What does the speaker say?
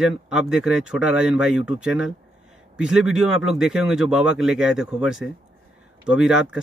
आप देख रहे हैं छोटा राजन भाई यूट्यूब चैनल। पिछले वीडियो में आप लोग देखे होंगे जो बाबा के लेके आए थे खोबर से। तो अभी रात का।